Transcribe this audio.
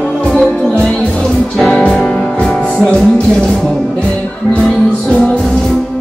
Quốc ngày ông trời, sống trong mộng đẹp ngày xuân.